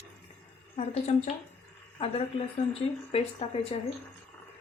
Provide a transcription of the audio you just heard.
अर्धा चमचा अद्रक लसूणची पेस्ट टाकायची आहे.